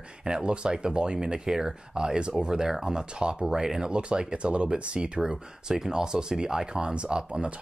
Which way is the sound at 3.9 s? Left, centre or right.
Right.